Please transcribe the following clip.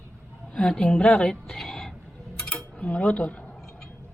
Ating bracket, ang rotor.